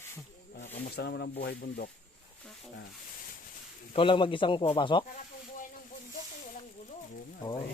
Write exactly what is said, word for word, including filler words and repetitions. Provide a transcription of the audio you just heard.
Ah, kamusta naman ang buhay bundok? Ah, Ikaw lang mag-isang pumapasok? Sarap ng buhay ng bundok, eh, walang gulo. Oo nga. Oo.